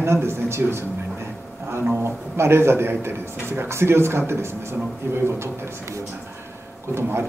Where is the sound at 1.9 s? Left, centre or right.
Right.